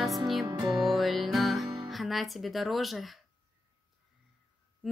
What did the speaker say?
Мне больно, она тебе дороже.